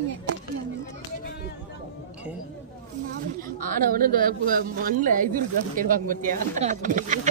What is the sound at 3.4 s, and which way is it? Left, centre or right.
Speech, right.